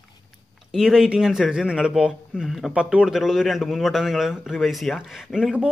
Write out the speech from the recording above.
ഈ റേറ്റിംഗ് അനുസരിച്ച് നിങ്ങളിപ്പോൾ 10 കൊടുത്തിട്ടുള്ളത് ഒരു 2-3 വട്ടം നിങ്ങൾ റിവൈസ് ചെയ്യുക. നിങ്ങൾക്കിപ്പോൾ.